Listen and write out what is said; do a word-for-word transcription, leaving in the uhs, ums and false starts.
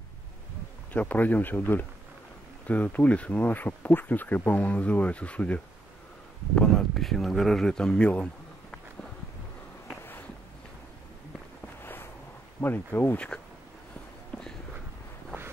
Сейчас пройдемся вдоль вот этой улицы. Ну, наша Пушкинская, по-моему, называется, судя по надписи на гараже, там мелом. Маленькая улочка.